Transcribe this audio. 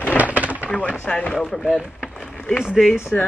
Heel excited over ben, is deze.